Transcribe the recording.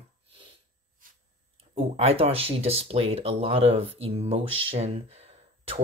Ooh, I thought she displayed a lot of emotion.